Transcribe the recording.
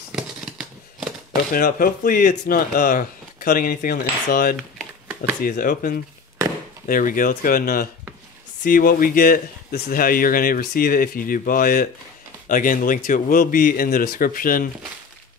Open it up. Hopefully it's not cutting anything on the inside. Let's see, is it open? There we go. Let's go ahead and see what we get. This is how you're going to receive it if you do buy it. Again, the link to it will be in the description.